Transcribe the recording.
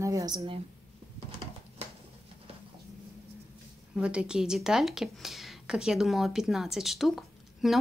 Навязанные. Вот такие детальки. Как я думала, 15 штук. Но